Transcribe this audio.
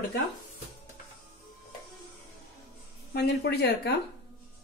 കൊടുക്കാം. മഞ്ഞൾപ്പൊടി ചേർക്കാം.